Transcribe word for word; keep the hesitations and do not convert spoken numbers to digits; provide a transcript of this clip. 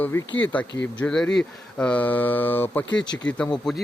Віки, так і бджолярі, е, пакетчики і тому подібне.